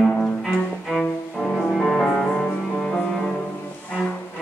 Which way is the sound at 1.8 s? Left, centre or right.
Centre.